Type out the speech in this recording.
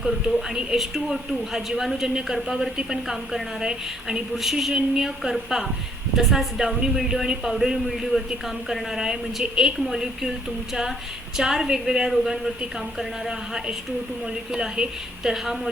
करतो आणि H2O2 हा जीवाणूजन्य करपावरती पण काम करणार आहे आणि बुरशीजन्य करपा तसाच डावनी मिल्ड्यू आणि पावडरी मिल्ड्यूवरती काम करणार आहे. म्हणजे एक मॉलिक्यूल तुमच्या चार वेगवेगळ्या रोगांवरती काम करणारा हा H2O2 molecule आहे. तर हा.